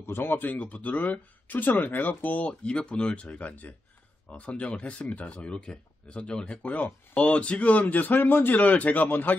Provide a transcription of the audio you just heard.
그 종합적인 것들을 추천을 해갖고 200분을 저희가 이제 선정을 했습니다. 그래서 이렇게 선정을 했고요. 지금 이제 설문지를 제가 한번